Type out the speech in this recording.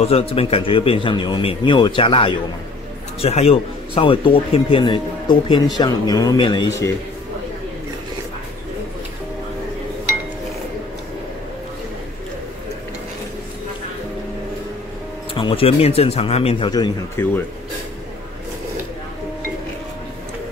这边感觉又变成像牛肉面，因为我加辣油嘛，所以它又稍微多偏向牛肉面了一些。我觉得面正常，它面条就已经很 Q 了。